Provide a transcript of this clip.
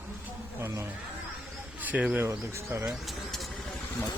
ಸೇವೆ ಒದಗಿಸ್ತಾರೆ. ಮತ್ತು.